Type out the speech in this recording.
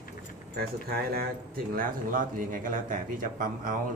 แต่สุดท้ายแล้วถึงแล้วถึงรอดหรือยังไงก็แล้วแต่พี่จะปั๊มเอา